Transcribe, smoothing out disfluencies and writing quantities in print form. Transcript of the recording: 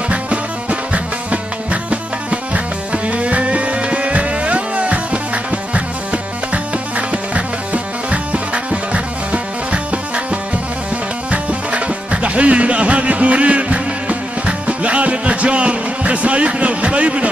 تحية لأهالي بورين، لآل النجار، نسايبنا وحبايبنا.